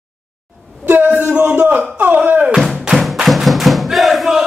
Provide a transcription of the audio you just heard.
デスモンドオレ。